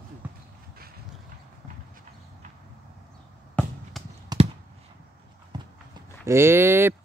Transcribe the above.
E.